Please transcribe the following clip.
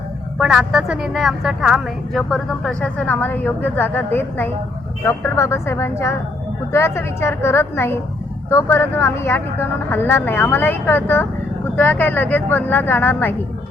पण आत्ताचा निर्णय आमचा ठाम आहे. जोपर्यंत प्रशासन आम्हाला योग्य जागा देत नाही, डॉक्टर बाबासाहेबांच्या पुतळ्याचा विचार करत नाही, तोपर्यंत आम्ही या ठिकाणाहून हलणार नाही. आम्हालाही कळतं, पुतळा काही लगेच बनला जाणार नाही.